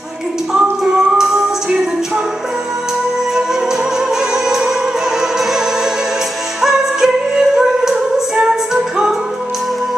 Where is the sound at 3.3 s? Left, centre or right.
Centre.